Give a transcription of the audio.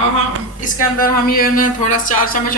अब हम इसके अंदर हम ये ना थोड़ा 4 चम्मच।